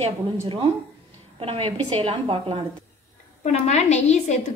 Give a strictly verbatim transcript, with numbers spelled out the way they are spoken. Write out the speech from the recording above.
புழிஞ்சிரும். இப்போ நம்ம எப்படி செய்யலாம்னு பார்க்கலாம். அடுத்து இப்போ நம்ம நெய் சேர்த்து.